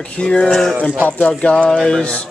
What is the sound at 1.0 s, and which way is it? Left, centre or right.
Speech, left.